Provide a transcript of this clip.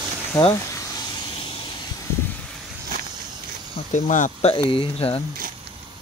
Hah? Mati-mati iki, San.